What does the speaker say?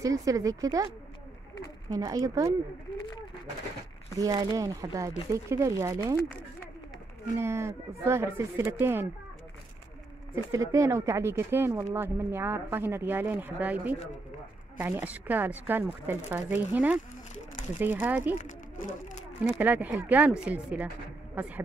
سلسلة زي كده. هنا أيضا ريالين حبايبي، زي كده ريالين. هنا الظاهر سلسلتين، سلسلتين أو تعليقتين، والله ماني عارفة. هنا ريالين حبايبي، يعني أشكال مختلفة، زي هنا وزي هذه. هنا 3 حلقان وسلسلة. خلاص.